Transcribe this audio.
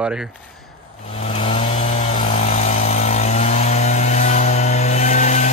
Out of here.